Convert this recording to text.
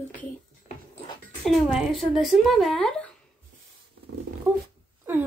Okay. Anyway, so this is my bed. Oh, I